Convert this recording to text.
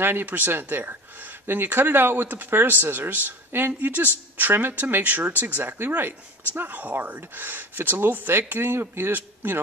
90% there. Then you cut it out with the pair of scissors, and you just trim it to make sure it's exactly right. It's not hard. If it's a little thick, you just,